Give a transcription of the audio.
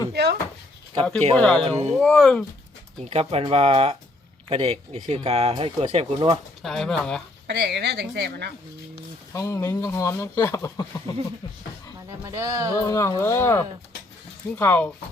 เดี๋ยว กับแจ่วอัน โอ้ย กินกับอันว่าปลาเด็กชื่อกาให้ตัวแซ่บกูนัว ใช่พี่น้องเอ้ย ปลาแดกแน่จังแซ่บอะเนาะ ทั้งเหม็นทั้งหอมทั้งแซ่บ มาเด้อมาเด้อ เออพี่น้องเออกินข้าว